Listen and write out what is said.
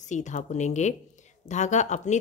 सीधा बुनेंगे। धागा अपनी